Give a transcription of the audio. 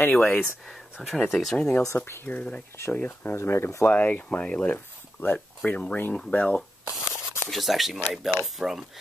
Anyways, so I'm trying to think, is there anything else up here that I can show you? There's American flag, my Let Freedom Ring bell, which is actually my bell from